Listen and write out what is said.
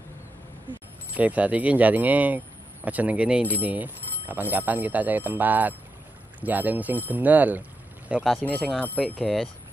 Oke, berarti iki jaringe aja ning kene intine. Kapan-kapan kita cari tempat jaring sing bener. Lokasine sing apik, guys.